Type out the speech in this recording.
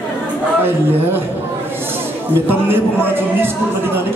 Ahile, mi tam ne puma chu Miss Kut na dinga ni.